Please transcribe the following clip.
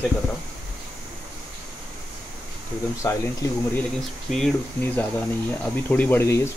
कर रहा हूँ, एकदम साइलेंटली घूम रही है, लेकिन स्पीड उतनी ज़्यादा नहीं है। अभी थोड़ी बढ़ गई है।